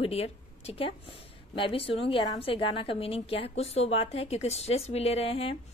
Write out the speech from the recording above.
Dear, ठीक है, मैं भी सुनूंगी आराम से गाना का मीनिंग क्या है। कुछ तो बात है, क्योंकि स्ट्रेस भी ले रहे हैं।